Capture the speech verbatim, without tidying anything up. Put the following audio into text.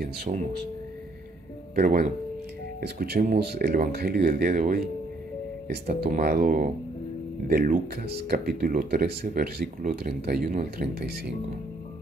Somos. Pero bueno, escuchemos el Evangelio del día de hoy. Está tomado de Lucas capítulo trece, versículo treinta y uno al treinta y cinco.